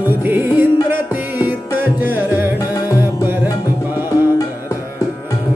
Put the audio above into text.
सुधींद्र तीर्थ चरण परम पावन.